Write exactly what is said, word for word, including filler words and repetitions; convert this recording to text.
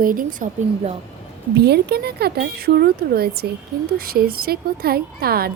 Wedding shopping blog. বিয়ের কেনাকাটা শুরু তো রয়েছে, কিন্তু শেষ যে কোথায় তা আর।